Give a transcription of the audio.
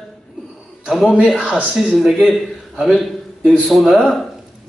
Тамоми ҳастии зиндагии ҳамин инсона.